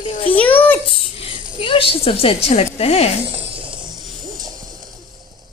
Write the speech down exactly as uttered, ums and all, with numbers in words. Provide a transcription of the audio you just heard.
पीयूष। पीयूष सबसे अच्छा लगता है।